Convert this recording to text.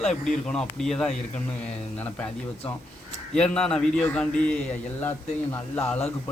எப்படி இருக்கணும் அப்படியே தான் இருக்கணும்னு நினப்பேன் அதிகபட்சம். ஏன்னா நான் வீடியோக்காண்டி எல்லாத்தையும் நல்லா அழகு.